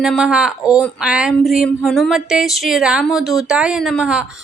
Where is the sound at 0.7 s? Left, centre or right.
Centre.